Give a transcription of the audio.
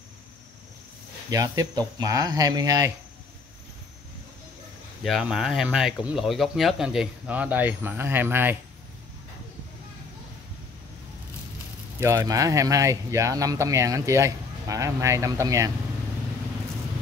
Dạ tiếp tục mã 22. Dạ mã 22 cũng loại gốc nhớt anh chị. Đó đây mã 22. Rồi mã 22 dạ 500.000 anh chị ơi. Mã 22 500.000.